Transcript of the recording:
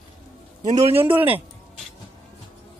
Nyundul-nyundul nih.